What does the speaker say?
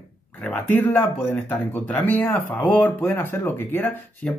rebatirla, pueden estar en contra mía, a favor, pueden hacer lo que quieran, siempre.